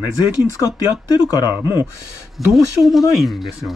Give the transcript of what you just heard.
ね、税金使ってやってるから、もうどうしようもないんですよ。